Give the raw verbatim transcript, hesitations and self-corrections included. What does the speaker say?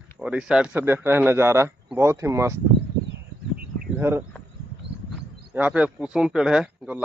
और इस साइड से देख रहे हैं नज़ारा बहुत ही मस्त। इधर यहाँ पे कुसुम पेड़ है जो।